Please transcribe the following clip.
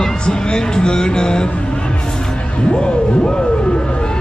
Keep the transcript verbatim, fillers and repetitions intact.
Zum Entwöhnen. Wow, wow.